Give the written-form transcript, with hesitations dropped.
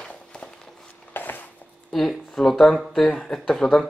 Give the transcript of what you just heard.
Y flotante, este flotante.